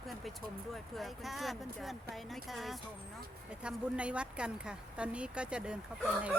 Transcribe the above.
พื่อนๆไปชมด้วยเผื่อเพื่อนๆ เพื่อนๆไปนะคะ ไม่เคยชมเนาะไปทำบุญในวัดกันค่ะ ตอนนี้ก็จะเดินเข้าไปใน